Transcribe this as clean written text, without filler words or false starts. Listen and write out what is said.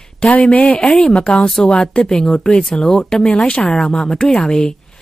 ဒါပေမဲ့အဲ့ဒီမကောင်းဆိုးဝါးသစ်ပင်ကိုတွေ့ချင်လို့တမင်လိုက်ရှာတာတောင်မှမတွေ့တာပဲ။